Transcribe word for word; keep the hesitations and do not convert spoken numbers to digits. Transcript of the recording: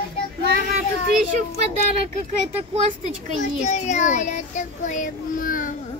Мама, тут еще в подарок какая-то косточка есть. Вот. Такое, мама.